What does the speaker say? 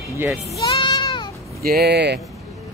Yes. Yeah.